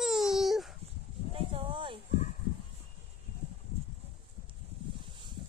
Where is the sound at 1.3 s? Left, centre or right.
Right.